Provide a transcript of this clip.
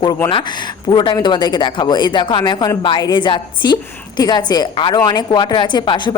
করবো না, পুরোটা আমি তোমাদেরকে দেখাবো। এই দেখো আমি এখন বাইরে যাচ্ছি, ঠিক আছে। আরও অনেক কোয়ার্টার আছে পাশে।